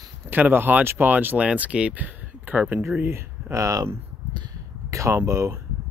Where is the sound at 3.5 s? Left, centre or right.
Right.